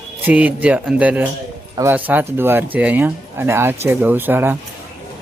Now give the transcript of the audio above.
થી જ અંદર આવા 7 દ્વાર છે અહીંયા. અને આ છે ગૌશાળા.